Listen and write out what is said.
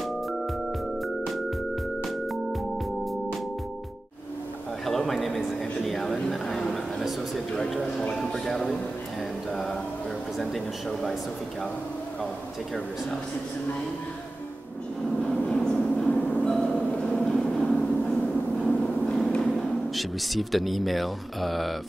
Hello, my name is Anthony Allen. I'm an associate director at Paula Cooper Gallery, and we're presenting a show by Sophie Calle called Take Care of Yourself. Cette semaine. She received an email.